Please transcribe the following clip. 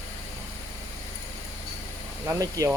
นั้นไม่เกี่ยว